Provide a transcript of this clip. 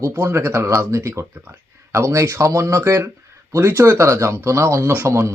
গোপন রেখে তারা রাজনীতি করতে পারে এবং এই সমন্বয়কের পরিচয় তারা জানতো না, অন্য সমন্বয়।